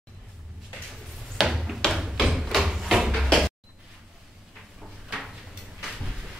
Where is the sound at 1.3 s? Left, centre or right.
Centre.